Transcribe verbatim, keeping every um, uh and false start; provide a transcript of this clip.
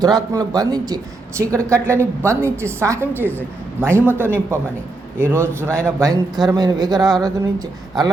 దురాత్మలు బంధించి, చీకటి కట్లని బంధించి సహాయం చేసి మహిమతో నింపమని, ఈ రోజు నాయన భయంకరమైన విగ్రహారాధన నుంచి.